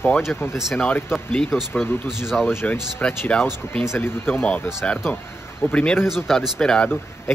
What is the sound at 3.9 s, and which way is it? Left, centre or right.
Speech, left.